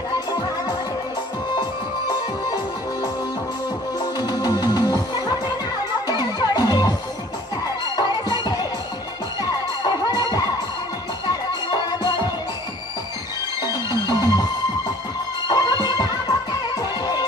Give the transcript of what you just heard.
(no speech)